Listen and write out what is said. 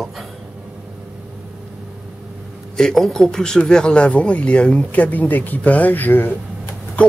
Et encore plus vers l'avant, il y a une cabine d'équipage.